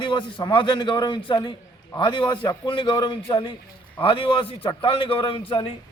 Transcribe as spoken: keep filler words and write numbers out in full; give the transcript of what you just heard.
ఆదివాసీ సమాజాన్ని గౌరవించాలి, ఆదివాసీ హక్కుల్ని గౌరవించాలి, ఆదివాసీ చట్టాల్ని గౌరవించాలి.